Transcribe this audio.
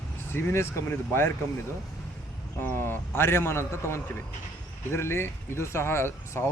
ಸಿಮಿನೆಸ್ ಕಂಪ್ನಿದು, ಬಾಯರ್ ಕಂಪ್ನಿದು ಆರ್ಯಮಾನ್ ಅಂತ ತೊಗೊತೀವಿ. ಇದರಲ್ಲಿ ಇದು ಸಹ.